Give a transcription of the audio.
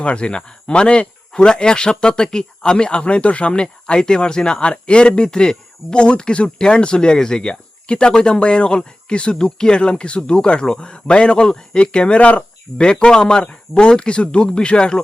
পারছি না, মানে পুরা এক সপ্তাহ থাকি আমি আপনাইনতর সামনে আইতে পারছি না। আর এর ভিতরে বহুত কিছু ট্রেন্ড চলিয়া গেছে গিয়া। কিতা কইতাম ভাইয়াইন অকল, কিছু দুঃখী আসলাম, কিছু দুঃখ আসলো। ভাইয়াইন অকল, এই ক্যামেরার ব্যাকও আমার বহুত কিছু দুঃখ বিষয় আসলো।